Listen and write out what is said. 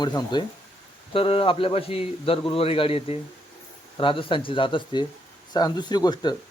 सांगतोय. तर आपल्यापाशी दर गुरुवारी गाडी येते, राजस्थानची जात असते. आणि दुसरी गोष्ट.